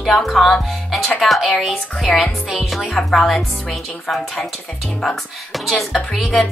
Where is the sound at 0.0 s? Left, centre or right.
Centre.